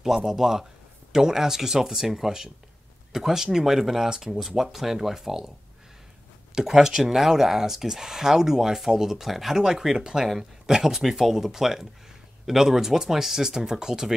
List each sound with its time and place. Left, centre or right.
0.0 s speech: centre
6.5 s speech: centre